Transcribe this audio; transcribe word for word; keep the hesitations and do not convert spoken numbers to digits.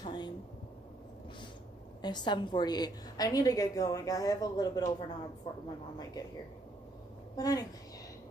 Time. It's seven forty-eight. I need to get going. I have a little bit over an hour before my mom might get here. But anyway.